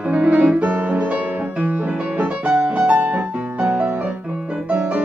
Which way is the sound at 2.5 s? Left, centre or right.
Centre.